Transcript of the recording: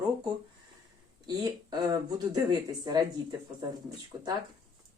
Року. І буду дивитися, радіти подаруночку, так?